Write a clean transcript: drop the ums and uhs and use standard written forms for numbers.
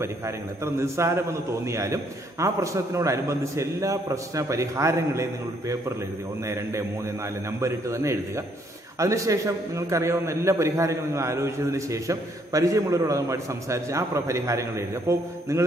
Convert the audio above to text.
പരിഹാരങ്ങൾ എത്ര നിസ്സാരമെന്ന് തോന്നിയാലും ആ പ്രശ്നത്തിനോടനുബന്ധിച്ച് എല്ലാ പ്രശ്ന പരിഹാരങ്ങളെയും നിങ്ങളൊരു പേപ്പറിൽ എഴുതുക. 1 2 3 4 നമ്പറിട്ട് തന്നെ എഴുതുക. അതിനുശേഷം നിങ്ങൾക്കറിയാവുന്ന എല്ലാ പരിഹാരങ്ങളും നിങ്ങൾ ആലോചിച്ചതിന് ശേഷം പരിചയമുള്ളവരോട് അതുമായിട്ട് സംസാരിച്ച് ആ പരിഹാരങ്ങൾ എഴുതുക. അപ്പോൾ നിങ്ങൾ